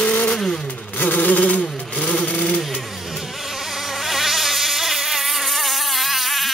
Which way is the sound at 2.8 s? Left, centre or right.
Centre.